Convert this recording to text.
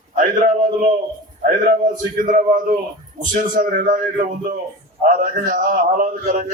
హైదరాబాద్ లో హైదరాబాద్, సికింద్రాబాద్, హుస్సేన్ సాగర్ ఎలాగైతే ఉందో ఆ రకంగా ఆహ్లాదకరంగా.